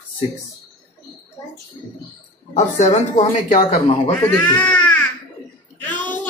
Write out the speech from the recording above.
6। अब सेवन्थ को हमें क्या करना होगा, तो देखिए।